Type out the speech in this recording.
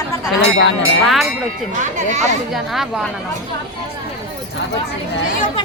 పిల్లలు బాగున్నారా? బాగా ఇప్పుడు వచ్చింది. అప్పుడు బాగున్నాను.